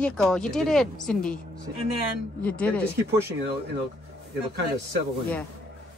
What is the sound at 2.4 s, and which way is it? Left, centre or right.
Speech, centre.